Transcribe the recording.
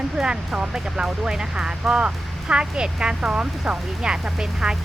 พื่อนๆซ้อมไปกับเราด้วยนะคะ ก็ target การซ้อม 12 week เนี่ยจะเป็น target